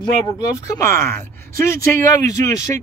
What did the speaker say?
Rubber gloves, come on. As soon as you take it off, you do a shake.